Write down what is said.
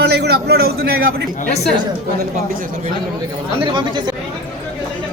కూడా అప్లోడ్ అవుతున్నాయి కాబట్టి. అందరినీ పంపించేసారు.